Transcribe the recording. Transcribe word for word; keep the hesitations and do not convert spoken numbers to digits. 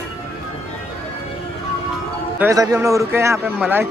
तो ऐसा अभी हम लोग रुके हैं यहाँ पे मलाई।